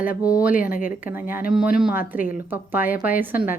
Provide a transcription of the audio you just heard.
പോലെയാണ് കിടക്കുന്നത്. ഞാനും മോനും മാത്രമേ ഉള്ളൂ. പപ്പായ പായസം ഉണ്ടാക്കാം.